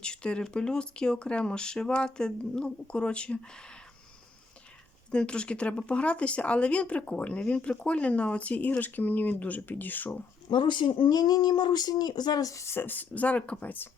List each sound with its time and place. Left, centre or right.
0.0 s speech: centre
5.1 s speech: centre
10.5 s speech: left
11.0 s speech: left